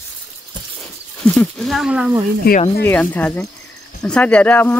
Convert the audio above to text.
लामो लामो होइन। के भन्नु के भन्नु थाहा छैन साथीहरू। अब।